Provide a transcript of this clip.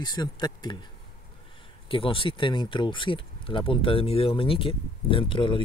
Visión táctil, que consiste en introducir la punta de mi dedo meñique dentro del